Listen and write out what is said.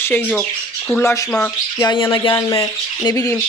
Şey yok. Kurlaşma, yan yana gelme, ne bileyim.